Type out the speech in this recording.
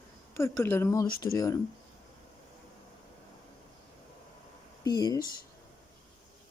Pırpırlarımı oluşturuyorum. 1.